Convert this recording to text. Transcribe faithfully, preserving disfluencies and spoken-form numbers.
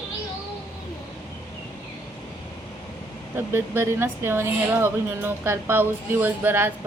तब्येत बरी नसल्यामुळे हे भावा बहिणींनो, काल पाऊस दिवसभर, आज.